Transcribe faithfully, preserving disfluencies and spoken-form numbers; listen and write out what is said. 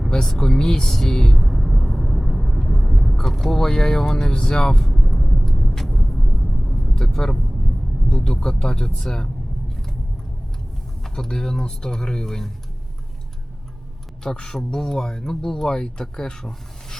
Без комісії. Какого я його не взяв. Тепер буду катати оце по дев'яносто гривень. Так що буває. Ну, буває і таке, що.